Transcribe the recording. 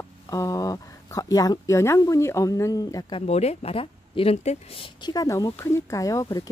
영양분이 없는 약간 모래 마라 이런 때 키가 너무 크니까요. 그렇게.